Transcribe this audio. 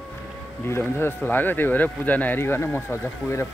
ढिलो हुन्छ जस्तो लाग्यो, त्यही भएर पूजा नहेरिकन म सजग पुगेर।